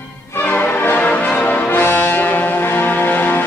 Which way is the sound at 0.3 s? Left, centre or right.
Left.